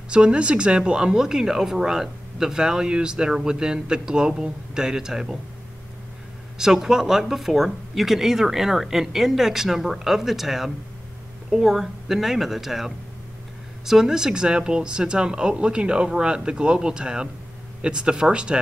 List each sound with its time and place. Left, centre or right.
0.1 s speech: right
6.6 s a woman's voice: centre